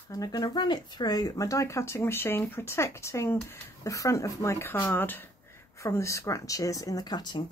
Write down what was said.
And I'm going to run it through my die cutting machine, protecting the front of my card from the scratches in the cutting